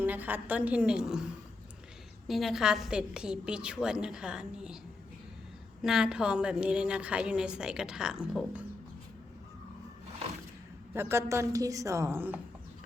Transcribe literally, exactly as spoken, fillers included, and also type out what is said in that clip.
นะคะ ต้นที่หนึ่ง นี่นะคะเศรษฐีปีชวดนะคะนี่ หน้าทองแบบนี้เลยนะคะ อยู่ในใส่กระถางหก แล้วก็ต้นที่สอง